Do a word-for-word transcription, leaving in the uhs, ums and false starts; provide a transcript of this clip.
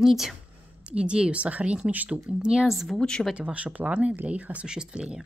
Идею, сохранить мечту, не озвучивать ваши планы для их осуществления.